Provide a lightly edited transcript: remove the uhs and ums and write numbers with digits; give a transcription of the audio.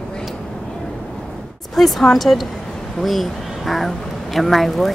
This place haunted? We are, am I right?